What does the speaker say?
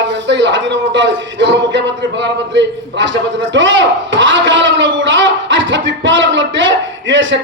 అంతా ఇలా అధీనంలో ఉంటుంది. ఇప్పుడు ముఖ్యమంత్రి, ప్రధానమంత్రి, రాష్ట్రపతి ఉన్నట్టు ఆ కాలంలో కూడా అష్ట దిక్పాలకులు అంటే ఏ శక్తి.